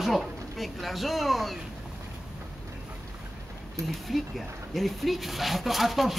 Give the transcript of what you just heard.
Mec, l'argent. Il y a les flics, gars. Il y a les flics. Attends, attends, je